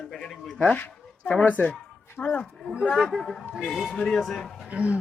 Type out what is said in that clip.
হ্যাঁ, কেমন আছে? ভালো। রোজমেরি আছে।